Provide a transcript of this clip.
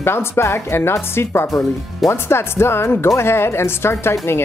bounce back and not seat properly. Once that's done, go ahead and start tightening it.